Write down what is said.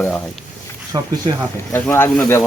হয়। সব কিছুই হাতে। এখন আগুনের ব্যবহার।